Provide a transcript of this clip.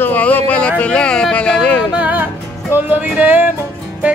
Para la pelada, para la vez. Solo diremos.